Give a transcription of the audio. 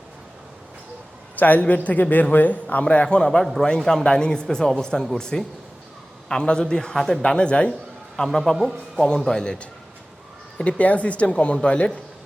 Child bed থেকে বের হয়ে আমরা এখন আবার drawing cum dining স্পেসে অবস্থান করছি। আমরা যদি হাতের ডানে যাই, আমরা পাবো কমন টয়লেট। এটি pan system common toilet.